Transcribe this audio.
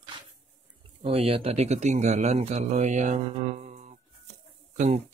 Oh ya, tadi ketinggalan kalau yang kencang.